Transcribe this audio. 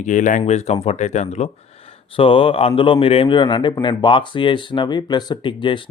ఏ language comfort అయితే అందులో. So అందులో మీరు ఏం చూడండి అంటే ఇప్పుడు నేను బాక్స్ చేసినవి ప్లస్ టిక్ చేసిన.